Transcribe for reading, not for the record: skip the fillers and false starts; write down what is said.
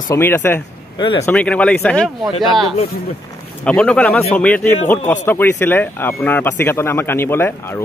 সমীৰ আছে। সমীৰ, কেনেকুৱা লাগিছে আহি? বন্ধুসকল, আমাৰ সমীৰে বহুত কষ্ট কৰিছিলে আপোনাৰ পাছিঘাটলৈ আমাক আনিবলৈ আৰু।